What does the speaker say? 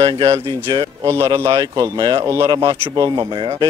Geldiğince onlara layık olmaya, onlara mahcup olmamaya.